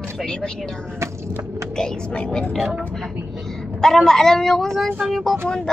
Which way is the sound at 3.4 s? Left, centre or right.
Centre.